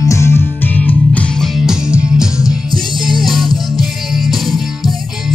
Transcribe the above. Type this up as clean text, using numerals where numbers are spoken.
Tuesday as an angel, baby.